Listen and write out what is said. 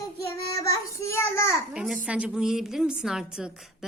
Yemeye başlayalım. Enes, sence bunu yiyebilir misin artık?